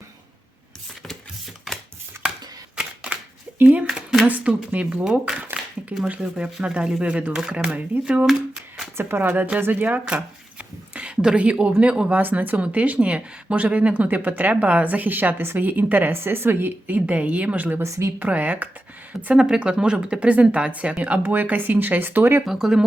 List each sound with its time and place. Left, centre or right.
2.7 s camera: centre
3.6 s a sound: centre
4.3 s speech: right
9.0 s speech: right
9.2 s speech: right
17.8 s a woman's voice: right
18.2 s speech: right
22.4 s speech: centre